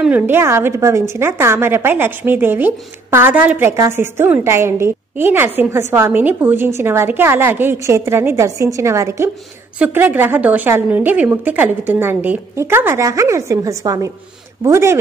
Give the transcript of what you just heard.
నుండి ఆవిర్భవించిన తామరపై లక్ష్మీదేవి పాదాలు ప్రకాశిస్తూ ఉంటాయండి. ఈ నరసింహస్వామిని పూజించిన వారికి అలాగే ఈ క్షేత్రాన్ని దర్శించిన వారికి శుక్రగ్రహ దోషాల నుండి విముక్తి కలుగుతుందండి. ఇక వరాహ నరసింహస్వామి భూదేవి.